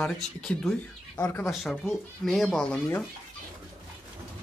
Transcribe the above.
Hariç iki duy. Arkadaşlar bu neye bağlanıyor?